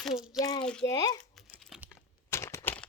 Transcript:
Geldi.